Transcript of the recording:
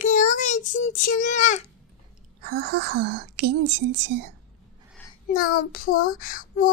给我给亲亲啦！好好好，给你亲亲。老婆，我。